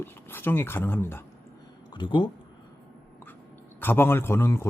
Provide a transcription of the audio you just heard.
수정이 가능합니다. 그리고 가방을 거는